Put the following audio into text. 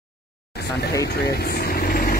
On Patriots.